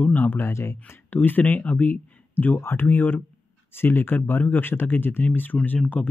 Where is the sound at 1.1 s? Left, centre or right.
Left.